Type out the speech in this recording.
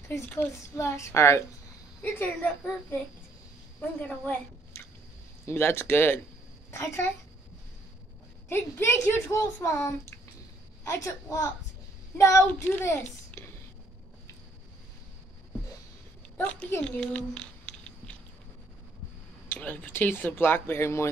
Cause it goes splash. All right. You turned out perfect. I'm gonna wet. Ooh, that's good. Can I try? Take big, huge holes, Mom. I took lots. No, do this. Don't be a noob. I taste the blackberry more.